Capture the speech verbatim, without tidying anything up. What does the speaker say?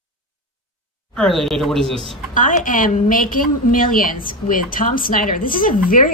All right, Lady Ada, what is this? I am Making Millions with Tom Snyder. This is a very